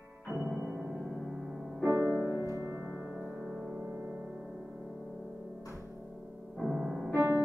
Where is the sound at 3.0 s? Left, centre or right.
Right.